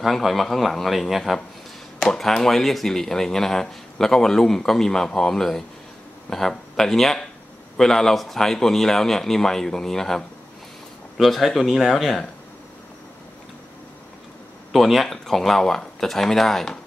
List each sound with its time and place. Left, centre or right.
0.0 s speech: centre
14.7 s speech: centre